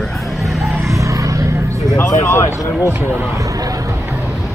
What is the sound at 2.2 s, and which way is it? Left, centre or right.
Speech, left.